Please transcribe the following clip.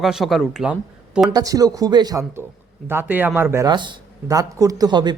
সকাল সকাল উঠলাম। মনটা ছিল খুবই শান্ত। দাঁতে আমার বেরাস, দাঁত করতে হবে।